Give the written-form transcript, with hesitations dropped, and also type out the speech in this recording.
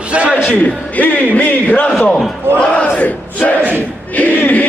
Przeciw imigrantom! Polacy przeciw.